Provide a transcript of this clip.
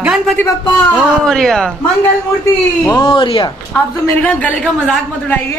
गणपति बप्पा मोरया, मंगल मूर्ति मोरया। आप तो मेरे ना गले का मजाक मत उड़ाइए।